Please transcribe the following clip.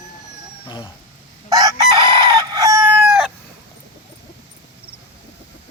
Oh.